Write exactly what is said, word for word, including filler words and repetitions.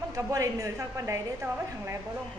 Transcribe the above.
มันก็บ่ได้เนิร์ดคักปานใดเด้แต่ว่ามันหังไหลบ่ลง.